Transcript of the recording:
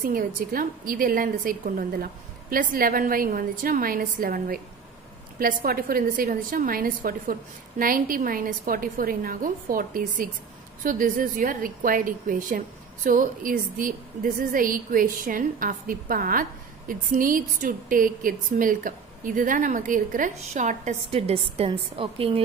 இங்கே வச்சுக்கலாம். இதெல்லாம் இந்த சைட் கொண்டு வந்துடலாம். ப்ளஸ் 11y இங்கே வந்துச்சுன்னா minus 11y, plus 44 இந்த சைடு வந்துச்சுன்னா minus 44. 90 minus 44 என்ன ஆகும்? 46. So this is your required equation. So this is the equation of the path it needs to take its milk. இதுதான் நமக்கு இருக்கிற ஷார்ட்டஸ்ட் டிஸ்டன்ஸ். ஓகேங்களா?